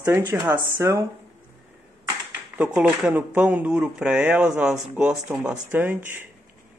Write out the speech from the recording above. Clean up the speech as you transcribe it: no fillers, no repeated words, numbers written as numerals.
Bastante ração. Tô colocando pão duro para elas, elas gostam bastante.